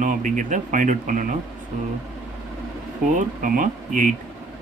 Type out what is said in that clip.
அப்படிங்கிறத find out பண்ணணும். So 4, 8.